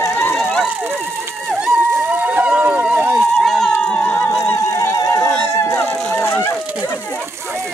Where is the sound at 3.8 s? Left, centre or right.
Centre.